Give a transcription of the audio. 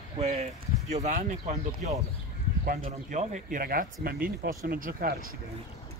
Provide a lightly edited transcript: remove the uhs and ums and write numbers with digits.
Acque piovane quando piove. Quando non piove i ragazzi, i bambini possono giocarci dentro.